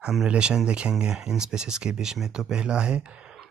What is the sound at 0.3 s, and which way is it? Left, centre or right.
Speech, centre.